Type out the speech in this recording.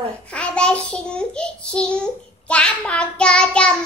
Hai ba xin cá bò cho.